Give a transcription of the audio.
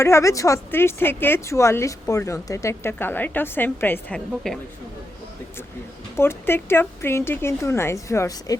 হবে 36 থেকে 44 পর্যন্ত। এটা একটা কালার, এটাও সেম প্রাইস থাকবে। ওকে, প্রত্যেকটা প্রিন্টই কিন্তু নাইস ভিউয়ার্স।